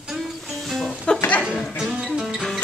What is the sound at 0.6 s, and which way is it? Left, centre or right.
Music, centre.